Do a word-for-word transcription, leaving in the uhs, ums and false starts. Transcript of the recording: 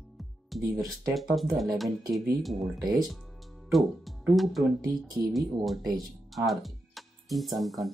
We will step up the eleven K V voltage to two twenty K V voltage, or in some countries.